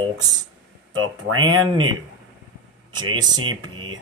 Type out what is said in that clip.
Folks, the brand new JCB.